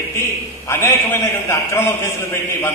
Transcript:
పెట్టి అనేకమైనటువంటి అక్రమ కేసులు పెట్టి.